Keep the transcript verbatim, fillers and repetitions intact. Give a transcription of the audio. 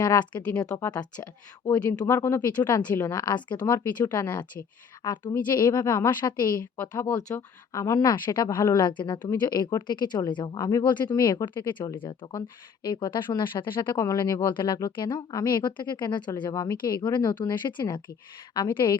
আর আজকের দিনে তফাৎ আছে। ওই দিন তোমার কোনো পিছু টান ছিল না, আজকে তোমার পিছু টানে আছে। আর তুমি যে এভাবে আমার সাথে কথা বলছো, আমার না সেটা ভালো লাগছে না। তুমি যে এ ঘর থেকে চলে যাও, আমি বলছি তুমি এ ঘর থেকে চলে যাও। তখন এই কথা শোনার সাথে সাথে কমলিনী বলতে লাগলো, কেন আমি এ ঘর থেকে কেন চলে যাব? আমি কি এই ঘরে নতুন এসেছি নাকি? আমি তো এই